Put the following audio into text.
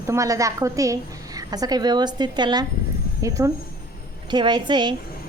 तुम्हाला दाखवते. असं काही व्यवस्थित त्याला इथून ठेवायचं आहे.